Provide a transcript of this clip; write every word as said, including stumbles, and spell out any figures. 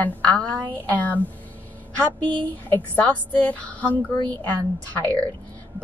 And I am happy, exhausted, hungry, and tired.